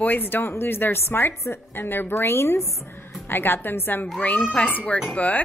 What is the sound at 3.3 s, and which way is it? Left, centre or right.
Speech, left.